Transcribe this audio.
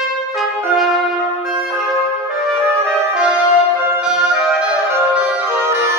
(no speech)